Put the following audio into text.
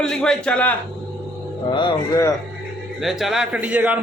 মল্লিক ভাই, চালা। हाँ, हो गया। লে চালা একটা ডিজে গান।